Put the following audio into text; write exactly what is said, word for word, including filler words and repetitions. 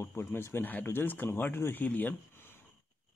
Output means when hydrogen is converted to helium.